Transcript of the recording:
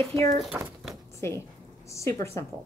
If you're, let's see, super simple.